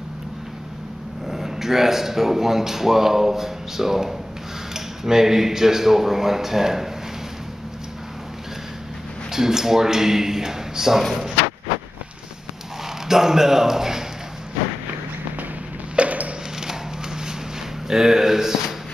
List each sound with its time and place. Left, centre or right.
1.2 s speech: centre
9.3 s speech: centre
13.1 s speech: centre
16.0 s a sound: right
17.8 s speech: centre